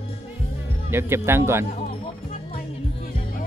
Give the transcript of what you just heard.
เดี๋ยวเก็บตังค์ก่อน